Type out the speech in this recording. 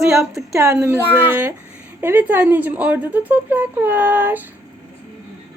Yaptık kendimize. Evet anneciğim, orada da toprak var.